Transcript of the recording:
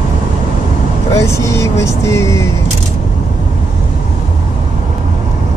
Красивости.